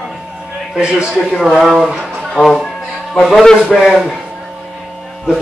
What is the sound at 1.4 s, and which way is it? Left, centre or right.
Speech, centre.